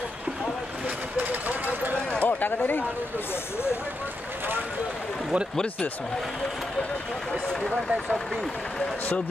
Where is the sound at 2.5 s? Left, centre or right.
Left.